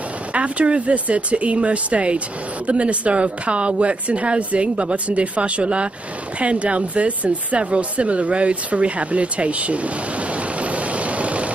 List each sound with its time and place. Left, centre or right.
0.3 s speech: right
10.6 s vehicle: right